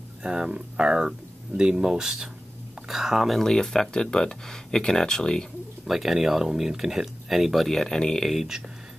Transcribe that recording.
Are the most commonly affected, but it can actually, like any autoimmune, can hit anybody at any age.